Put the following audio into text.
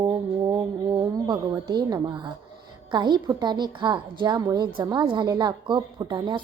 ओम ओम भगवते नमः. काही फुटाणे खा, ज्यामुळे जमा झालेला कफ फुटाण्यास.